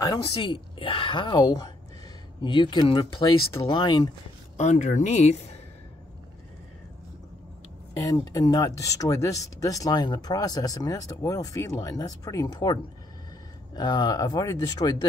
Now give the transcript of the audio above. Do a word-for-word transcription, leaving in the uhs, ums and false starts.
I don't see how you can replace the line underneath and, and not destroy this, this line in the process. I mean, that's the oil feed line. That's pretty important. Uh, I've already destroyed this.